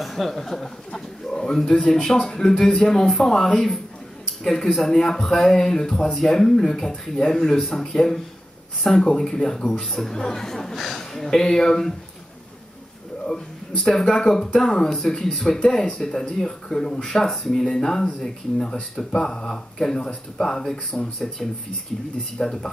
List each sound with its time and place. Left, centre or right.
0.0 s a man's voice: centre
13.7 s a man's voice: centre